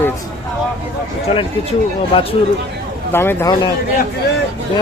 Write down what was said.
চলেন কিছু বাছুর দামের ধারণা।